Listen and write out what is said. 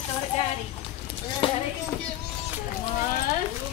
Throw it at Daddy. Ready? One.